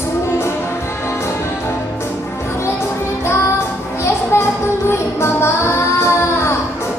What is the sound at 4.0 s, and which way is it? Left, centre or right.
Music, left.